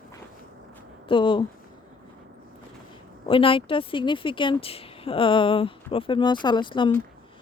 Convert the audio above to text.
তো ওই নাইটটা significant. Prophet Mohammad সাল্লাল্লাহু আলাইহি ওয়াসাল্লাম।